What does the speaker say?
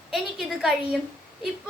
എനിക്കിത് കഴിയും. ഇപ്പോൾ.